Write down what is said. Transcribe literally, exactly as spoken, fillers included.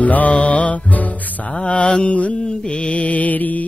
쌍은 베리.